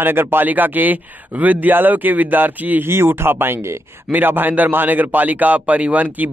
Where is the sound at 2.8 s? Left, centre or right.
Right.